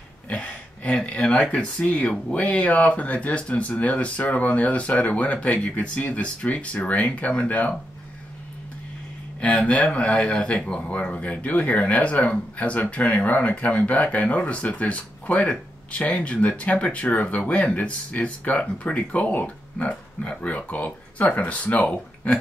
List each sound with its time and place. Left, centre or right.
0.3 s a sound: left
2.3 s speech: left
9.4 s speech: left